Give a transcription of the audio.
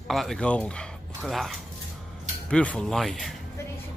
I like the gold. Look at that. Beautiful light.